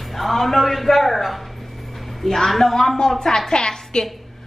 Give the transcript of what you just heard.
Y'all know your girl. Y'all know I'm multitasking.